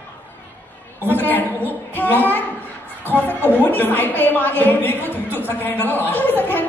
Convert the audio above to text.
โอ้สแกนโอ้โห แคนขอสแกนโอ้โหนี่สายเปย์มาเอง เดี๋ยวนี้เขาถึงจุดสแกนกันแล้วเหรอ สแกน